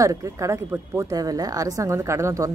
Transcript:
இருக்குது. கடைக்கு இப்போ போக தேவையில்லை. அரசாங்கம் வந்து கடைலாம் திறந்து.